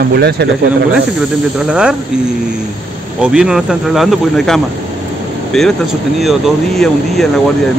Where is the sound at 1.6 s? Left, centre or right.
Centre.